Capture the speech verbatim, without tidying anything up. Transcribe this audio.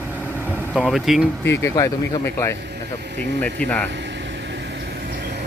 ต้องเอาไปทิ้งที่ใกล้ๆตรงนี้ก็ไม่ไกลนะครับ ทิ้งในที่นา